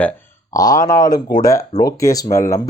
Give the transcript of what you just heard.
ஆனாலும் கூட லோகேஷ் மேல் நம்பிக்கை.